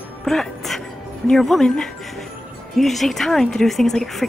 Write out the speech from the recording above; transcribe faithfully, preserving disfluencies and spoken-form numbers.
But when you're a woman, you need to take time to do things like your freaking